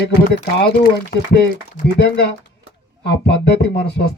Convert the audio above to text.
లేకపోతే కాదు అని చెప్పే విధంగా ఆ పద్ధతి మన స్వస్థ.